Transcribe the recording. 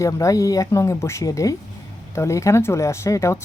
আমরা এই 1 নংয়ে বসিয়ে দেই তাহলে এখানে চলে আসে, এটা হচ্ছে।